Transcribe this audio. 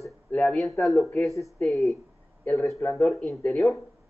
Le avientas lo que es el resplandor interior.